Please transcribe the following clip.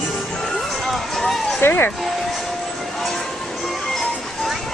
Stay here.